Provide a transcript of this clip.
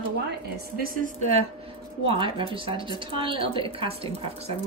The white is. This is the white. I've just added a tiny little bit of Castin Craft because I